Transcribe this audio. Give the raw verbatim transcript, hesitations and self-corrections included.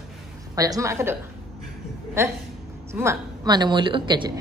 Banyak semak ke tak? Eh? Semak. Mana mulut ke cik?